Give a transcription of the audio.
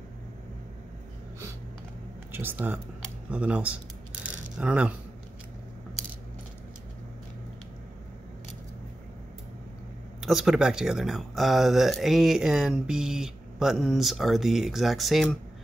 Just that, nothing else. I don't know. Let's put it back together now. The A and B buttons are the exact same.